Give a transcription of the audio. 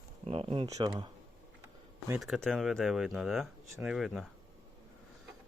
Ну, нічого. Мітка ТНВД видно, да? Чи не видно?